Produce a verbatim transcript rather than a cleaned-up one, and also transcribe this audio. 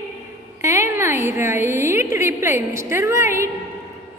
Am I right? Replied Mister White.